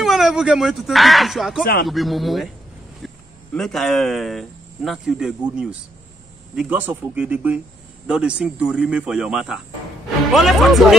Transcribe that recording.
When I even get money to take do picture, I come. You be mumu. Make I knack you the good news. The gods of Ogedegbe don dey sing Dorime for your matter. Only 48.